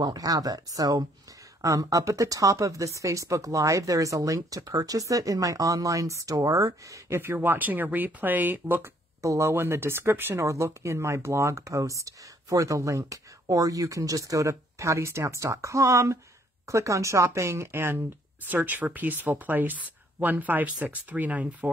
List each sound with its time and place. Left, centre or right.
0.2 s speech: right
1.6 s speech: right
7.1 s speech: right
7.3 s speech: right
9.2 s speech: right
9.5 s speech: right
10.4 s speech: right